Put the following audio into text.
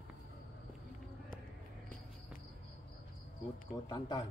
Kuv tav ntawg.